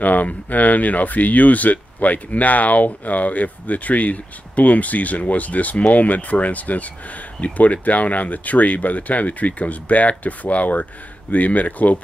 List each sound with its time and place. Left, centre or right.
0.0 s speech: left